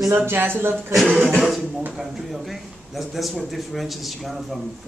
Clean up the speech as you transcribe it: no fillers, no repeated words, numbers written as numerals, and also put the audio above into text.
We love jazz. We love country. More country, okay? That's what differentiates Chicano from.